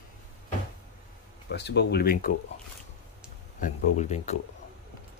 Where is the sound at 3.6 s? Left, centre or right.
Left.